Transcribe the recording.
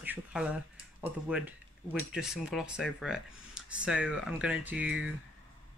Natural colour of the wood with just some gloss over it. So I'm going to do